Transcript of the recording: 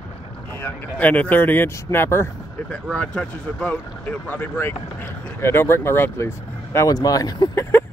Yeah. And a 30-inch snapper. If that rod touches the boat, it'll probably break. Yeah, don't break my rod, please. That one's mine.